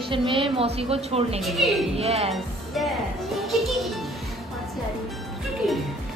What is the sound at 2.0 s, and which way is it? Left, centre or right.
Speech, centre.